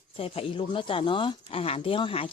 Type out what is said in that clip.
ใส่ผักอีลุ่มเนาะจ้ะเนาะ อาหารที่เฮาหา